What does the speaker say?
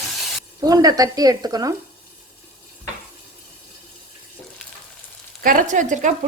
பூண்டை தட்டி எடுத்துக்கணும். கரைச்சி வச்சிருக்க.